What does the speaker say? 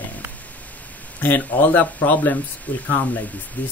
And all the problems will come like this.